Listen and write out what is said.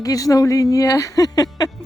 Magiczną linię.